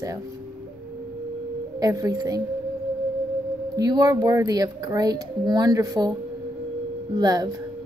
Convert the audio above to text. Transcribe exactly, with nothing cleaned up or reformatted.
Everything. You are worthy of great, wonderful love.